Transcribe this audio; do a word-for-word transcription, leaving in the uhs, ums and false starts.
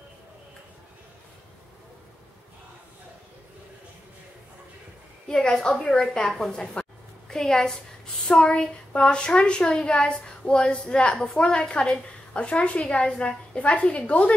Yeah, guys, I'll be right back once I find. Okay, guys, sorry, what I was trying to show you guys was that before that I cut it, I was trying to show you guys that if I take a golden